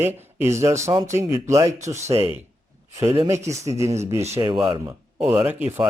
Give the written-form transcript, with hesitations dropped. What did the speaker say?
Is there something you'd like to say? Söylemek istediğiniz bir şey var mı? Olarak ifade.